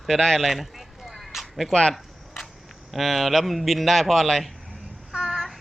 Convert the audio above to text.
เธอได้อะไรนะ ไม้กวาด แล้วมันบินได้เพราะอะไร พอ